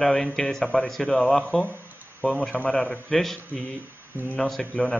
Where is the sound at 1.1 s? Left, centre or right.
Left.